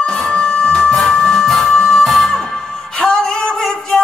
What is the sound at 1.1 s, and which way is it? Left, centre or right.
Music, centre.